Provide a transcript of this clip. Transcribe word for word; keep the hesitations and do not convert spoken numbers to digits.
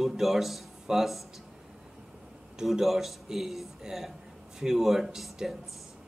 Dots first two dots is a fewer distance.